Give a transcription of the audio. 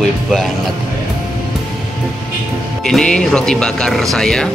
Banget. Ini roti bakar saya.